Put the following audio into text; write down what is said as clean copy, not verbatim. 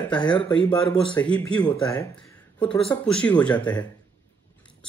लगता है और कई बार वो सही भी होता है, वो थोड़ा सा पुशी हो जाते हैं।